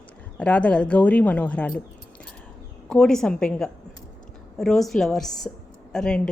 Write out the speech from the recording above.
రాధ కాదు, గౌరీ మనోహరాలు, కోడి సంపెంగ, రోజ్ ఫ్లవర్స్ 2.